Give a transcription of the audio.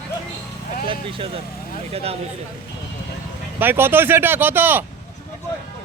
1,20,000 এটা দাম হয়েছে। ভাই, কত হয়েছে এটা? কত?